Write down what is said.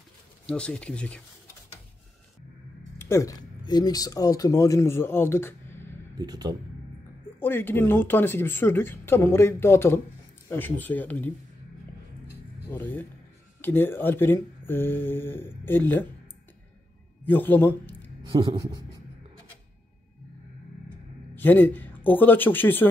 Nasıl etkileyecek? Evet. MX6 macunumuzu aldık. Bir tutam. Oraya yine nohut tanesi gibi sürdük. Tamam, orayı dağıtalım. Ben şunu size yardım edeyim. Orayı. Yine Alper'in elle yoklama. Yani o kadar çok şey.